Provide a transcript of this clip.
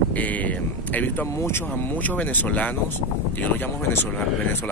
He visto a muchos venezolanos, que yo los llamo venezolanos.